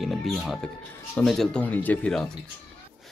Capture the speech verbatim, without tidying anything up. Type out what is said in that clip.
अभी यहाँ तक। तो मैं चलता हूँ नीचे फिर आपसे।